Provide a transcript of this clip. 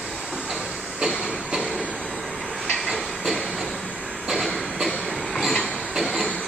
(no speech)